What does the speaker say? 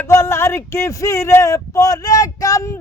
পাগল আর কি ফিরে পরে।